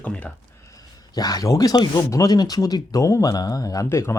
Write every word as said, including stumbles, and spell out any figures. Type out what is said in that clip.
겁니다. 야, 여기서 이거 무너지는 친구들이 너무 많아. 안 돼. 그러면.